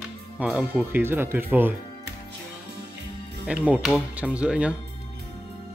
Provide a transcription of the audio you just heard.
Hòa âm phối khí rất là tuyệt vời. S1 thôi, 150 nhá.